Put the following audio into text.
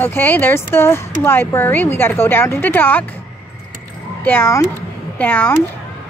Okay, there's the library. We got to go down to the dock. Down, down.